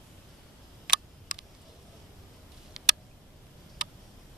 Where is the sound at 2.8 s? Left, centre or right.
Centre.